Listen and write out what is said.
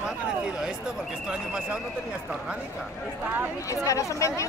Ha crecido esto? Porque esto el año pasado no tenía esta orgánica. Es que ahora son 21.